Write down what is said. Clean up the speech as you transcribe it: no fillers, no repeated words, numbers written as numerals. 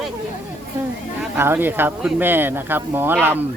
เอานี่ครับ คุณแม่นะครับ หมอลำ